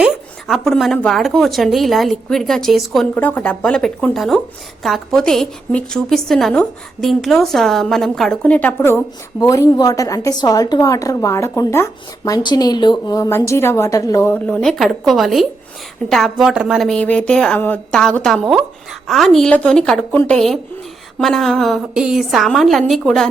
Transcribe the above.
అప్పుడు మనం వాడుకోవచ్చండి. ఇలా లిక్విడ్గా చేసుకొని కూడా ఒక డబ్బాలో పెట్టుకుంటాను. కాకపోతే మీకు చూపిస్తున్నాను. దీంట్లో మనం కడుక్కునేటప్పుడు బోరింగ్ వాటర్ అంటే సాల్ట్ వాటర్ వాడకుండా మంచినీళ్ళు, మంజీరా వాటర్లోనే కడుక్కోవాలి. ట్యాప్ వాటర్ మనం ఏవైతే తాగుతామో ఆ నీళ్ళతోని కడుక్కుంటే మన ఈ సామాన్లన్నీ కూడా.